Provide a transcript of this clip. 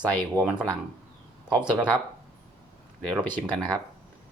ใส่หัวมันฝรั่ง พร้อมเสิร์ฟแล้วครับ เดี๋ยวเราไปชิมกันนะครับ